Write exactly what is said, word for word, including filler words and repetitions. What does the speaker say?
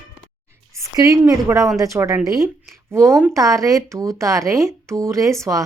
Screen మీద కూడా ఉందో చూడండి. ఓం తారే తూ తారే తూరే స్వాహ.